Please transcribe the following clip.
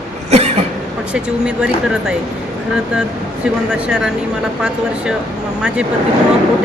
पक्षाची उमेदवारी करत आहे. खरं तर श्रीगोंदा शहरांनी मला 5 वर्ष माझे पती मनोहर पोटे.